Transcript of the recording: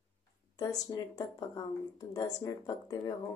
10 minute तक पकाऊंगी। तो 10 minute पकते हुए हो।